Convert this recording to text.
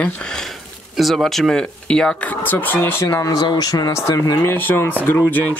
Zobaczymy, co przyniesie nam, załóżmy, następny miesiąc, grudzień.